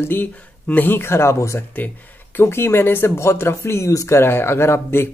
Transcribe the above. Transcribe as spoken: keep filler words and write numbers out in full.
जल्दी नहीं ख़राब हो सकते, क्योंकि मैंने इसे बहुत रफली यूज़ करा है। अगर आप देख।